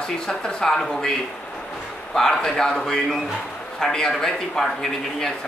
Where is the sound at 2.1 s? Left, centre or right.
Centre.